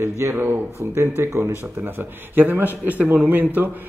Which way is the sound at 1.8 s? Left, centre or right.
Right.